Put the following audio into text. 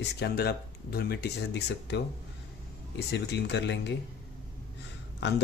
इसके अंदर आप धूल मिट्टी जैसे दिख सकते हो, इसे भी क्लीन कर लेंगे। अंदर।